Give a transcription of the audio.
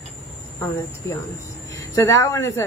On it, to be honest. So that one is a